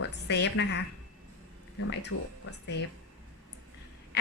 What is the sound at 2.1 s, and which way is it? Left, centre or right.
Speech, left.